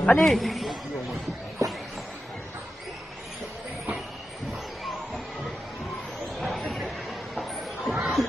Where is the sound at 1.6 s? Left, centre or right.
Right.